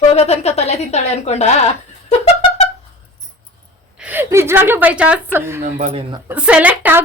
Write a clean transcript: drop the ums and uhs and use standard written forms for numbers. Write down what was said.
ಹೋಗೋ ತನಕ ತಲೆ ತಿಂತಾಳೆ ಅನ್ಕೊಂಡ. ನಿಜವಾಗ್ಲೂ ಬೈ ಚಾನ್ಸ್ ನಂಬಲ್ಲ ಇನ್ನ. ಸೆಲೆಕ್ಟ್.